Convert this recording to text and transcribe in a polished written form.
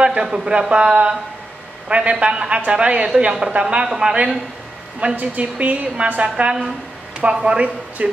Ada beberapa rentetan acara, yaitu yang pertama kemarin mencicipi masakan favorit.